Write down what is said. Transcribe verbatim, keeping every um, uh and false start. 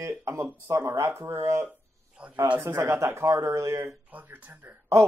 I'm gonna start my rap career up. Uh, since I got that card earlier. Plug your Tinder. Oh.